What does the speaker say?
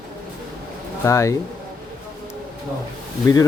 তাই ভিডিও।